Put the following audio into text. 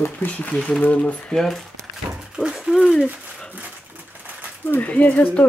Подписчики уже, наверное, спят. Уснули. Ой, я сейчас тоже.